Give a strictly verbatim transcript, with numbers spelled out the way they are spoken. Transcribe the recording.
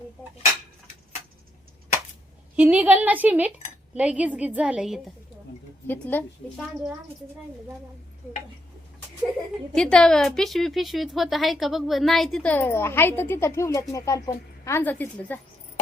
ही निघल ना शिमीट, लय गिजगिज झालं इथं इथलं. तांदूळ आणायचंच राहिलं बाबा. तिथं पिशवी पिशवीत होत हाय का बघ बरं. नाही तिथं हाय तर तिथं ठेवल्यात मी काल पण. आणजा तिथलं जा.